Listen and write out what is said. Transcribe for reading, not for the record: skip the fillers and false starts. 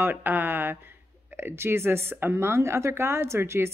Jesus among other gods or Jesus